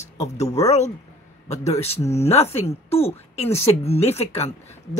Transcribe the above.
Of the world, but there is nothing too insignificant.